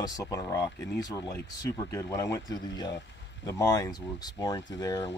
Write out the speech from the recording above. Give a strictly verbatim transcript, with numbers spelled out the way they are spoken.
Slip on a rock, and these were like super good. When I went through the uh, the mines, we were exploring through there, and